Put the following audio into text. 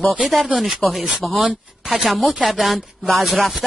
واقع در دانشگاه اصفهان تجمع کردند و از رفتن.